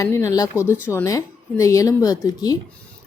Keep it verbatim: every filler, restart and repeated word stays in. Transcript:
தண்ணி நல்லா கொதிச்சோன்னே இந்த எலும்பை தூக்கி.